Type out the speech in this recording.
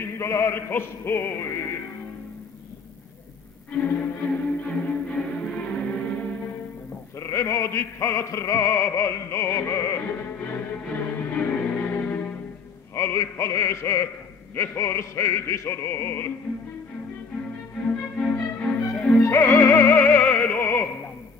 Singolar costui. Tremò di Calatrava al nome, a lui palese ne forse il disonor. Cielo!